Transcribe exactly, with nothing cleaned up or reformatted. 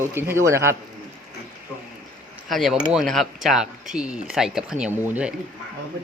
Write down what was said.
กินให้ดูนะครับ ข้าวเหนียวมะม่วงนะครับ จากที่ใส่กับข้าวเหนียวมูนด้วย